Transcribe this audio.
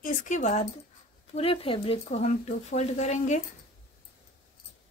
इसके बाद पूरे फैब्रिक को हम टू फोल्ड करेंगे।